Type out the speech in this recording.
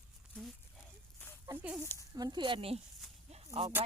มันคืออันนี้ ออกไว